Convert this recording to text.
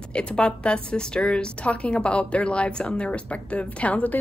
It's about the sisters talking about their lives and their respective towns that they